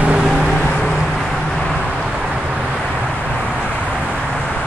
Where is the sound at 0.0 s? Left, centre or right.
Centre.